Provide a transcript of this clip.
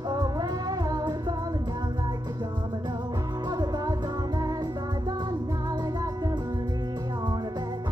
Oh, well, they're falling down like a domino. All the bars on and by the Nile, they got their money on a bet.